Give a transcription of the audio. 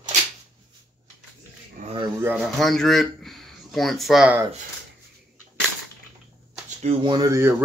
All right, we got 100.5. Let's do one of the